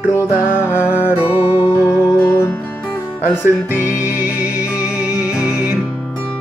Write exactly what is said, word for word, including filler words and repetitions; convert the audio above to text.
Rodaron al sentir.